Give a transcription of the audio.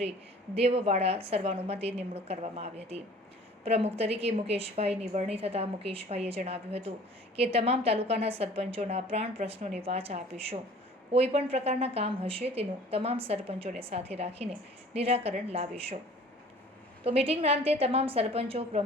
દેવવાડા સર્વાનુમતે નિમણૂક કરવામાં આવી હતી. પ્રમુખ તરીકે મુકેશભાઈની વરણી થતાં મુકેશભાઈએ જણાવ્યું હતું કે તમામ તાલુકાના સરપંચોના પ્રાણ પ્રશ્નોને વાચા આપીશું. કોઈ પણ પ્રકારના કામ હશે તેનું તમામ સરપંચોને સાથે રાખીને નિરાકરણ લાવીશું. તો મિટિંગના અંતે તમામ સરપંચો.